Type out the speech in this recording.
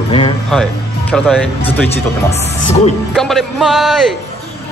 ね。はい、キャラ隊ずっと1位取ってます。すごい。頑張れマイ。